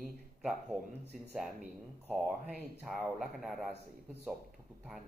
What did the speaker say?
กระผมสินแสหมิงขอให้ชาวลัคนาราศีพฤษภทุกๆท่าน